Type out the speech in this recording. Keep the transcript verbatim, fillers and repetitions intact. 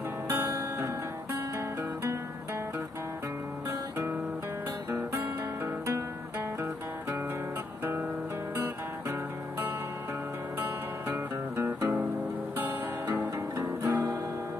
(no speech)